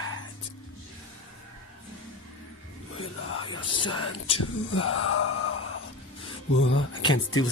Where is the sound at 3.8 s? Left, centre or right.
Left.